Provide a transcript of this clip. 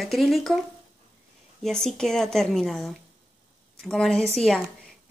Acrílico y así queda terminado. Como les decía,